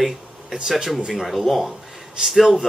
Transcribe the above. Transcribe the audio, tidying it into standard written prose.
Etc., moving right along. Still,